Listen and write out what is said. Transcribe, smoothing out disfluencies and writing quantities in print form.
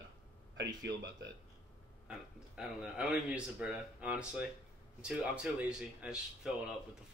How do you feel about that? I don't know. I don't even use the Brita, honestly. I'm too lazy. I just fill it up with the.